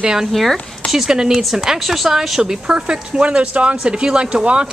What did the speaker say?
Down here. She's going to need some exercise. She'll be perfect. One of those dogs that if you like to walk,